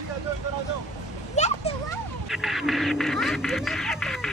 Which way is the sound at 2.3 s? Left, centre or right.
Centre.